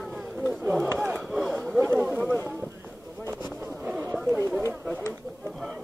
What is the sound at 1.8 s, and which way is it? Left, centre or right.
Speech, right.